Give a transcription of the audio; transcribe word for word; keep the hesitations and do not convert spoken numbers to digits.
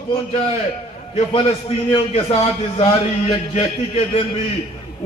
पहुंचा है कि फलस्तीनियों के साथ इजहारी यकजहती के दिन भी।